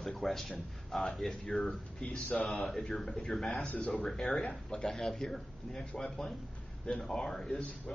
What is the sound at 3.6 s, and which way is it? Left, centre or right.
Speech, left.